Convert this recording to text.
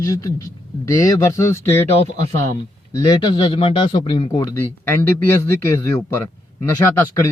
Dey versus State of Assam, latest judgment ہے supreme court دی NDPS دی case دے اپر، نشہ تسکری۔